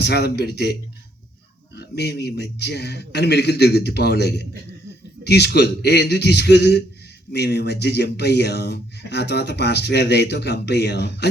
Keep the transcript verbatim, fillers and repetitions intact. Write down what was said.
ప్రసాదం పెడితే మేము ఈ మధ్య అని మెలికలు తిరుగుద్ది పాములాగా, తీసుకోదు. ఏ ఎందుకు తీసుకోదు? మేము ఈ మధ్య జంప్ అయ్యాం, ఆ తర్వాత పాస్టర్ గారి దయతో కంపయ్యాం. అని.